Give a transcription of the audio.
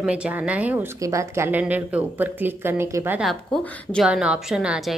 में जाना है। उसके बाद कैलेंडर के ऊपर क्लिक करने के बाद आपको ज्वाइन ऑप्शन आ जाएगा।